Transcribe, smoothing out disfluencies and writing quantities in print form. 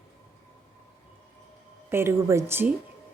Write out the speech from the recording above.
పెరుగు బజ్జీ.